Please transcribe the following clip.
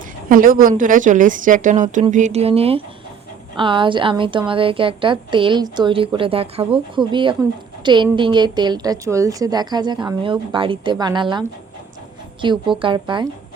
Hello বন্ধুরা, চলে এসেছি একটা নতুন ভিডিও নিয়ে। আজ আমি তোমাদেরকে একটা তেল তৈরি করে দেখাবো। খুবই এখন ট্রেন্ডিং এই তেলটা চলছে, দেখা যাক আমিও বাড়িতে বানালাম কি উপকার পায়।